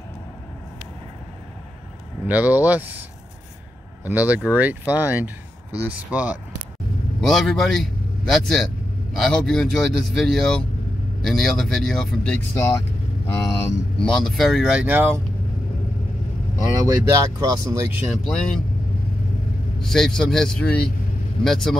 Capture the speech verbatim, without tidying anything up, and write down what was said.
Nevertheless, another great find for this spot. Well, everybody, that's it. I hope you enjoyed this video and the other video from Digstock. Um, I'm on the ferry right now, on our way back, crossing Lake Champlain. Saved some history, met some